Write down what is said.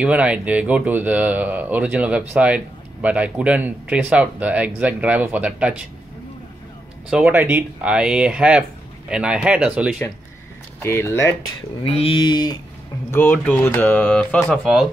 Even I go to the original website, but I couldn't trace out the exact driver for the touch. So what I did, I had a solution. Okay, let we go to the first of all.